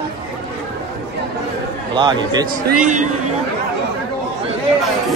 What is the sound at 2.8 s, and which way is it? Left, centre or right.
Speech, right.